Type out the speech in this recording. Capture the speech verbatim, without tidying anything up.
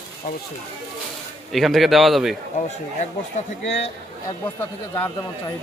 অবশ্যই। এখান থেকে দেওয়া যাবে? অবশ্যই, এক বস্তা থেকে এক বস্তা থেকে যার যেমন চাহিদা।